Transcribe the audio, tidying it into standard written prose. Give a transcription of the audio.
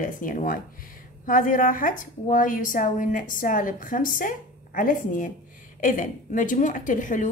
2 y. هذه راحت، y يساوي لنا سالب 5 على 2. إذا مجموعة الحلول.